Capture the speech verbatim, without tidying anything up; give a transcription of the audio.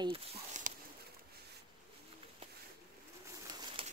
อีก